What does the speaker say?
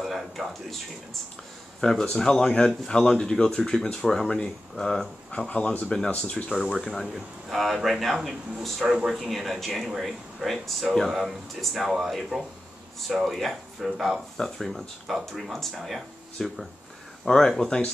That I've gone through these treatments. Fabulous. And how long did you go through treatments for? How long has it been now since we started working on you? Right now, we started working in January, right? So it's now April. So yeah, for about 3 months. About 3 months now, yeah. Super. All right. Well, thanks.